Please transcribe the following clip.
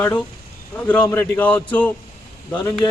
రఘురామరెడ్డి కావచ్చు, ధనంజయ.